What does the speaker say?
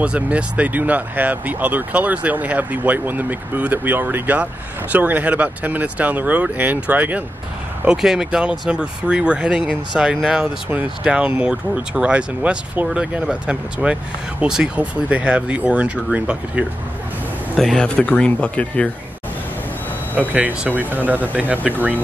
Was a miss. They do not have the other colors. They only have the white one, the McBoo, that we already got. So we're gonna head about 10 minutes down the road and try again. Okay, McDonald's number 3, we're heading inside now. This one is down more towards Horizon, West Florida, again, about 10 minutes away. We'll see, hopefully they have the orange or green bucket here. They have the green bucket here. Okay, so we found out that they have the green